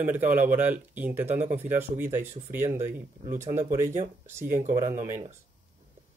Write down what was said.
El mercado laboral, intentando conciliar su vida y sufriendo y luchando por ello, siguen cobrando menos.